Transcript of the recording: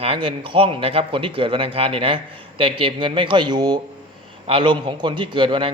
หาเงินคล่องนะครับ คนที่เกิดวันอังคารนี่นะแต่เก็บเงินไม่ค่อยอยู่ อารมณ์ของคนที่เกิดวันอัง